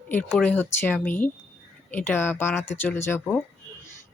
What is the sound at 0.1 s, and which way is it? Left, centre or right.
Speech, centre.